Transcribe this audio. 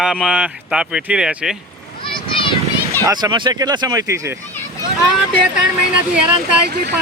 આમાં તાપ વેઠી રહ્યા છે. આ સમસ્યા કેટલા સમયથી છે? આ 2-3 મહિનાથી હેરાન થાય છે.